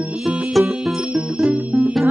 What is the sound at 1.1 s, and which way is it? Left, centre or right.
Music, right.